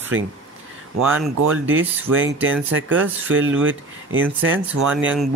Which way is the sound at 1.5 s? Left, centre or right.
Right.